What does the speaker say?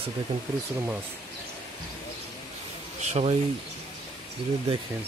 দেখেন প্রচুর মাছ, সবাই যদি দেখেন।